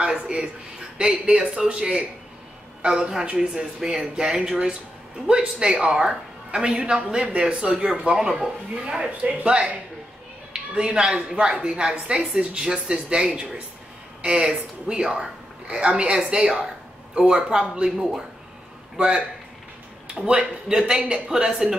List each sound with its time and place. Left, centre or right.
0.0 s a woman's voice: centre
20.2 s a woman's voice: right